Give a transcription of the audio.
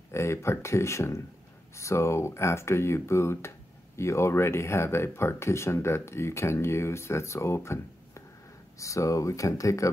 a partition. So after you boot, you already have a partition that you can use that's open. So we can take a